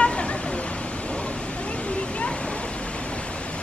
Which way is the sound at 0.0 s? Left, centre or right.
Left.